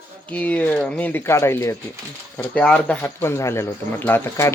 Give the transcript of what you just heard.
की मेहंदी काढायला येते, तर ते अर्धा हात पण झालेलं होतं. म्हटलं आता काढ.